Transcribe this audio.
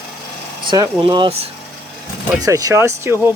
Це у нас оця часть його.